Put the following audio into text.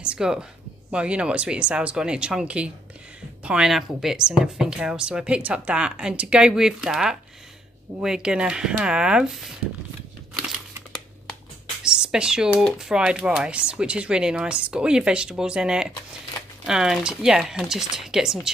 It's got, well, you know what sweet and sour's got in it, chunky pineapple bits and everything else. So I picked up that, and to go with that, we're gonna have special fried rice, which is really nice. It's got all your vegetables in it, and yeah, and just get some.